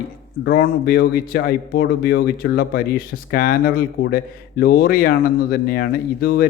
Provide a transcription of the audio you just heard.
Drone ഉപയോഗിച്ച് iPod ഉപയോഗിച്ചുള്ള പരീക്ഷ സ്കാനറിൽ കൂടെ ലോറിയാണെന്ന് തന്നെയാണ് ഇതുവരെ.